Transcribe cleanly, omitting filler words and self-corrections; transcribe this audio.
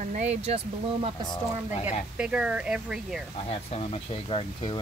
And they just bloom up a storm. They get bigger every year. I have some in my shade garden too.